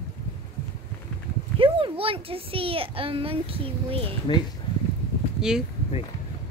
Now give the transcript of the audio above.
Who would want to see a monkey weeing? Me. You? Me.